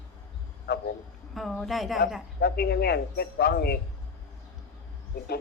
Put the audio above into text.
ครับผม อ๋อได้ได้ได้ แล้วที่แน่ๆ72นี่เป็น